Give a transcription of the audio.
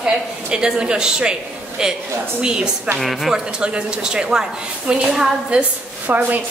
Okay, it doesn't go straight. It weaves back and forth until it goes into a straight line. When you have this far length.